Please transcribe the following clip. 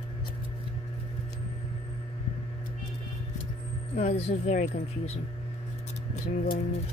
Oh, this is very confusing. So I'm going.